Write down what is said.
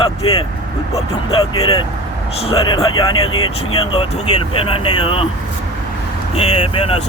청탁죄, 불법 청탁죄를 수사를 하지 않아서 중요한 거 두 개를 빼놨네요. 예, 빼놔서.